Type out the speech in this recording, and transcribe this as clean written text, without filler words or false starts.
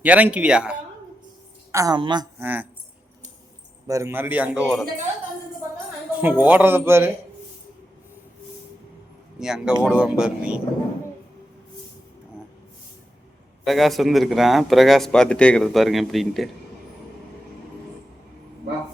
இறங்கிக்குவியா? ஆமா. ஆ பாரு, மறுபடியும் அங்கே ஓடுறது, ஓடுறத பாரு. நீ அங்கே ஓடுவான் பாரு நீ. பிரகாஷ் வந்துருக்கிறான். பிரகாஷ் பார்த்துட்டே இருக்கிறது பாருங்க எப்படின்ட்டு.